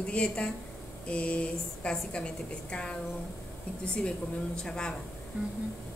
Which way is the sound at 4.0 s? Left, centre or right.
Centre.